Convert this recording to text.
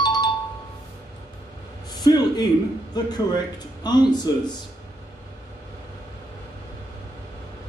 Fill in the correct answers.